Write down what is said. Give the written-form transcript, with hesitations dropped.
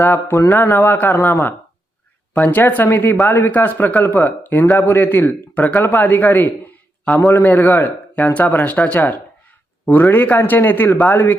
पुन्हा नवा कारनामा. पंचायत समिती बाल विकास प्रकल्प इंदापूर येथील प्रकल्प अधिकारी अमोल मेरगळ यांचा भ्रष्टाचार. उरळी कांचन येथील बाल.